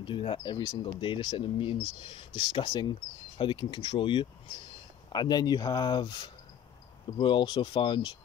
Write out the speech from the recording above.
Doing that every single day, just sitting in meetings, discussing how they can control you. And then you have, we also found